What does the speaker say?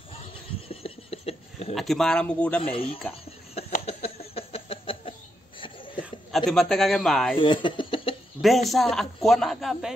Akĩmara mũgũnda meika. Atĩ mategage maĩ. Mbeca, kwananga mbeca.